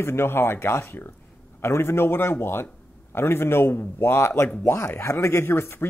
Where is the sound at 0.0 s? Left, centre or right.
Left.